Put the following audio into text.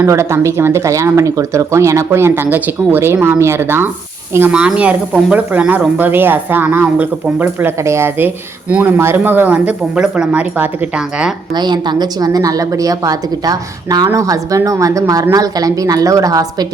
ஹஸ்பண்டோட தம்பிக்கு வந்து கல்யாணம் பண்ணி கொடுத்துருக்கோம். எனக்கும் என் தங்கச்சிக்கும் ஒரே மாமியார் தான். எங்கள் மாமியாருக்கு பொம்பளை புள்ளைனா ரொம்பவே ஆசை. ஆனால் அவங்களுக்கு பொம்பளை புள்ள கிடையாது. 3 மருமக வந்து பொம்பளை புள்ள மாதிரி பார்த்துக்கிட்டாங்க. என் தங்கச்சி வந்து நல்லபடியாக பார்த்துக்கிட்டா. நானும் ஹஸ்பண்டும் வந்து மறுநாள் கிளம்பி நல்ல ஒரு ஹாஸ்பிட்டல்.